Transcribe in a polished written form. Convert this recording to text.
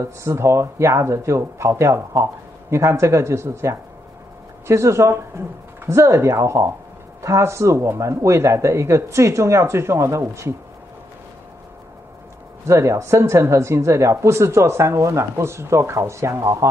石头压着就跑掉了哈。你看这个就是这样，就是说热疗哈，它是我们未来的一个最重要、最重要的武器。热疗，深层核心热疗，不是做三温暖，不是做烤箱哦哈。